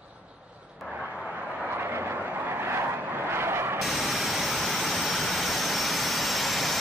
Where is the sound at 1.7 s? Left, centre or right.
Right.